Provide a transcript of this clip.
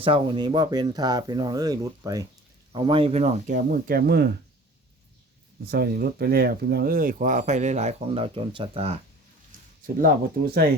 เช้านี้บ่เป็นทาพี่น้องเอ้ยหลุดไป เอาไหมพี่น้องแก้มือแก้มือ เช้านี้หลุดไปแล้วพี่น้องเอ้ยขออภัยหลายๆของดาวโจรชะตา สุดลาวประตูไส้